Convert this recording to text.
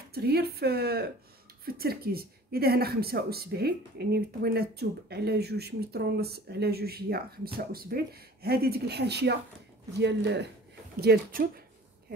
تغيير في التركيز. إذا هنا 75، يعني طوينا الثوب على 2 متر ونص على 2 هي 75. هذه ديك الحاشية ديال الثوب.